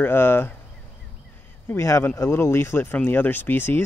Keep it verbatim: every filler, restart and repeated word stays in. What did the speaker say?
Uh, here we have an, a little leaflet from the other species.